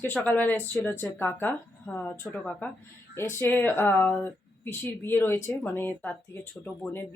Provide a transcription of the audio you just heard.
সকালবেলা এসেছিল হচ্ছে কাকা, ছোট কাকা এসে পিসির বিয়ে রয়েছে, মানে তার থেকে ছোট বোনের।